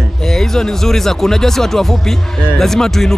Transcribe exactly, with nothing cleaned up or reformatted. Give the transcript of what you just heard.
Eh, hizo ni nzuri za kunajua si watu wafupi Eh. lazima tuinuke.